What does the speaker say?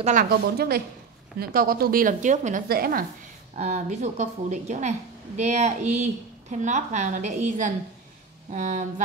Ta làm câu 4 trước đi. Những câu có to be làm trước vì nó dễ mà. Ví dụ câu phủ định trước này, there is thêm not vào là there isn't. Và.